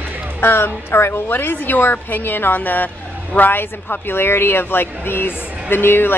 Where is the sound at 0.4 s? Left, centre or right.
Left.